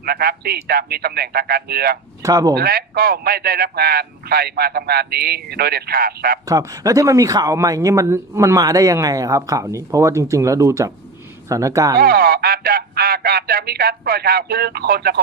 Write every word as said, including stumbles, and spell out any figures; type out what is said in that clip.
นะครับ ที่จะมีตำแหน่งทางการเมือง ครับผม และก็ไม่ได้รับงานใครมาทำงานนี้โดยเด็ดขาดครับ ครับ แล้วที่มันมีข่าวมาอย่างนี้มันมันมาได้ยังไงอะครับ ข่าวนี้ เพราะว่าจริง ๆ แล้วดูจากสถานการณ์ ก็อาจจะอาอาจจะมีการปล่อยข่าวคือคนสังคม